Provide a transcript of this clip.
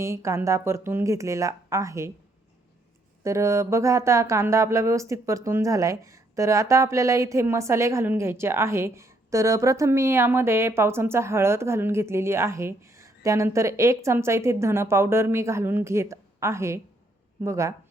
कांदा परतून घेतलेला आहे. तर बघा, आता कांदा आपला व्यवस्थित परतून झाला आहे. तर आता आपल्याला इथे मसाले घालून घ्यायचे आहे. तर प्रथम मी यामध्ये पाव चमचा हळद घालून घेतलेली आहे. त्यानंतर 1 चमचा इथे धणं पावडर मी घालून घेत आहे बघा.